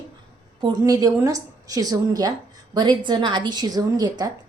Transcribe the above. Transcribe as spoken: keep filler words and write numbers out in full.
फोडणी देऊनच शिजवून घ्या. बरेच जण आधी शिजवून घेतात.